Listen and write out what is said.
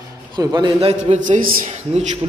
Xo'p, ana endi aytib o'tsangiz, necha pul?